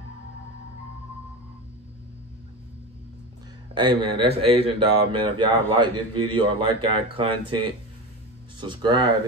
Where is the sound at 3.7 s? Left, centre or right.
Centre.